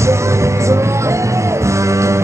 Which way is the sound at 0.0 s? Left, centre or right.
Right.